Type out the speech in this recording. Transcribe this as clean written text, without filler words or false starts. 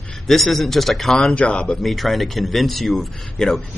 This isn't just a con job of me trying to convince you of, you know,